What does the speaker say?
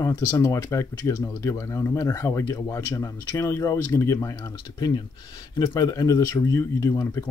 I don't have to send the watch back, but you guys know the deal by now. No matter how I get a watch in on this channel, you're always going to get my honest opinion. And if by the end of this review you do want to pick